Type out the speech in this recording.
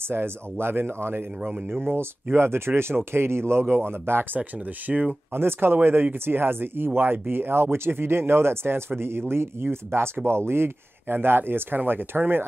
Says 11 on it in Roman numerals. You have the traditional KD logo on the back section of the shoe. On this colorway though, you can see it has the EYBL, which if you didn't know, that stands for the Elite Youth Basketball League, and that is kind of like a tournament.